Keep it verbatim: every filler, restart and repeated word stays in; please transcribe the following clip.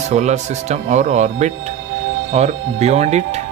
Solar system or orbit or beyond it.